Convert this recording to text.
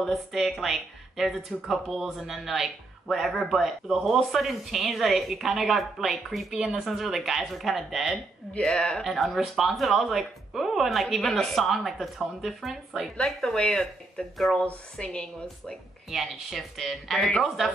Realistic, like they're the two couples and then like whatever, but the whole sudden change that it kind of got like creepy in the sense where the guys were kind of dead. Yeah. And unresponsive. I was like, ooh, and like even the song, like the tone difference, like the way that the girls singing was like, yeah, and it shifted, and the girls